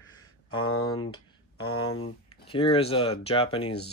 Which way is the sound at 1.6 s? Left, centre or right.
Left.